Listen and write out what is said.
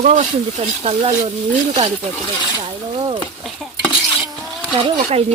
వస్తుంది ఫ్రెండ్స్, కళ్ళలో నీళ్లు కారిపోతున్నాయి నాయనో. సరే, ఒక 5.